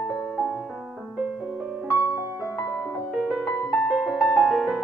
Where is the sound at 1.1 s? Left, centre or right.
Centre.